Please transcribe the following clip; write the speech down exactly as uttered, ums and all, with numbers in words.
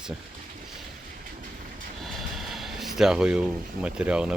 Стягую матеріал на.